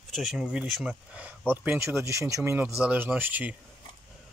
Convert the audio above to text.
Wcześniej mówiliśmy od 5 do 10 minut w zależności.